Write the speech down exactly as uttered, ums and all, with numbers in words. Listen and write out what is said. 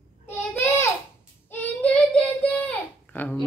Dede. Dede. Dede.